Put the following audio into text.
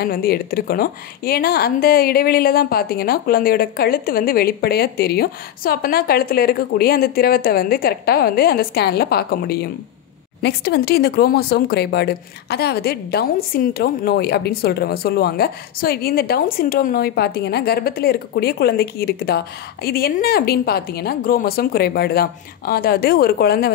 வந்து எடுத்திருக்கணும். ஏன்னா அந்த இடைவெளியில் தான் பார்த்தீங்கன்னா குழந்தையோட கழுத்து வந்து வெளிப்படையாக தெரியும். ஸோ அப்போ தான் கழுத்தில் இருக்கக்கூடிய அந்த திரவத்தை வந்து கரெக்டாக வந்து அந்த ஸ்கேனில் பார்க்க முடியும். நெக்ஸ்ட் வந்துட்டு இந்த குரோமோசோம் குறைபாடு, அதாவது டவுன் சின்ட்ரோம் நோய் அப்படின்னு சொல்லுவாங்க. ஸோ இந்த டவுன் சின்ட்ரோம் நோய் பார்த்தீங்கன்னா கர்ப்பத்தில் இருக்கக்கூடிய குழந்தைக்கு இருக்குதா, இது என்ன அப்படின்னு பார்த்தீங்கன்னா குரோமோசோம் குறைபாடு தான். அதாவது ஒரு குழந்தை